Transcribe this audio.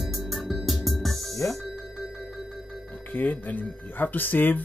Yeah. Okay, then you have to save.